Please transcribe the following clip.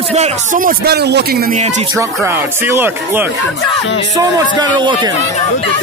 So much better looking than the anti-Trump crowd. See, look, look. So much better looking.